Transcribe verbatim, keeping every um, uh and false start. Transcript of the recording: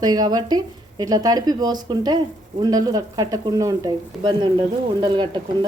కాబట్టి ఇట్లా తడిపి పోసుకుంటే ఉండలు కట్టకుండా ఉంటాయి, ఇబ్బంది ఉండదు, ఉండలు కట్టకుండా.